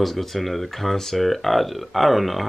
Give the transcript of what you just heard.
Let's go to another concert. I don't know.